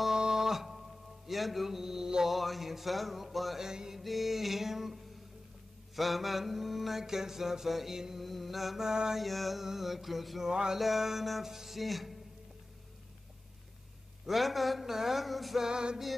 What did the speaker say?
يد الله فوق أيديهم، فمن نكث فإنما ينكث على نفسه، ومن أوفى.